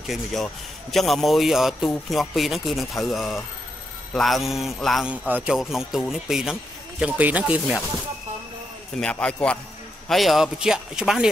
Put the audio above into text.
ជើញមកយកអញ្ចឹងមួយទូភ្ញាស់ពីរហ្នឹងគឺនឹងត្រូវឡើងចូលក្នុងទូនេះពីរហ្នឹងអញ្ចឹងពីរហ្នឹងគឺសម្រាប់ឲ្យគាត់ហើយបញ្ជាក់ច្បាស់នេះ។